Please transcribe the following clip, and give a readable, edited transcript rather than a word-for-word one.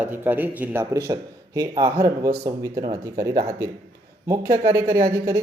अधिकारी, जिल्हा परिषद हे आहरण व संवितरण अधिकारी राहतील. मुख्य कार्यकारी अधिकारी.